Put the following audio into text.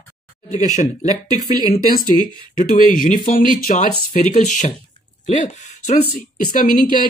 Application electric field intensity due to a uniformly charged spherical shell. Clear students, इसका meaning क्या है?